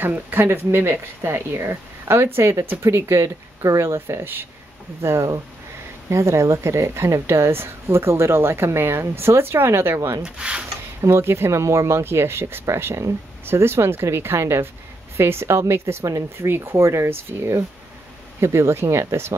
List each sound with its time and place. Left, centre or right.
0.1 s a woman's voice: right
5.0 s a woman's voice: right
10.2 s speech: centre
11.0 s a woman's voice: right
12.6 s a woman's voice: right
16.0 s speech: right
16.3 s a woman's voice: right